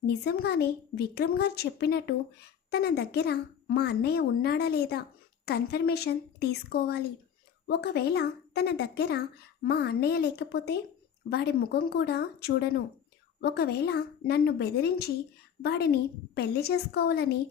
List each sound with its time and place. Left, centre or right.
0.1 s speech: left